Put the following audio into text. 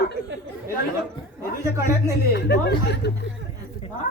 रेल्वेच्या कड्यात नेले. हा?